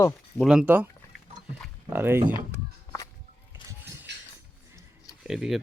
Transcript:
বলেন তো। আর এই যে এদিকে।